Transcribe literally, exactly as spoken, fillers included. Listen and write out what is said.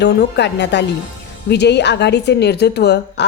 मिरवणूक काढण्यात आली. विजयी आघाडीचे नेतृत्व.